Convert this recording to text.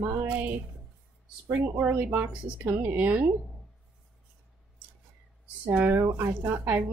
My spring Orly boxes come in. So I thought I